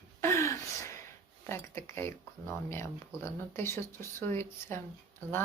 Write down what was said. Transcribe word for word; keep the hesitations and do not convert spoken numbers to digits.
Так, така економія була. Ну, те, що стосується.